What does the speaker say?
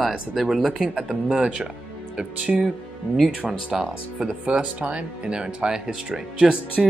That they were looking at the merger of two neutron stars for the first time in their entire history. Just 2